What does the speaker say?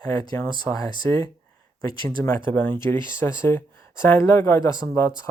Həyətyanı sahəsi və ikinci mərtəbənin giriş hissəsi. Sənədlər qaydasında.